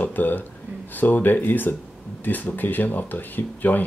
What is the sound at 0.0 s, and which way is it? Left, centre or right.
Speech, left.